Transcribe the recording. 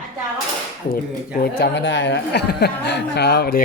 ปู่จำไม่ได้แล้ว ครับสวัสดี